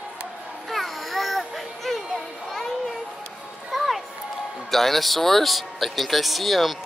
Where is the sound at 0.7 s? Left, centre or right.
Centre.